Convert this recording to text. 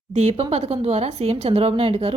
దీపం పథకం ద్వారా సీఎం చంద్రబాబు నాయుడు గారు.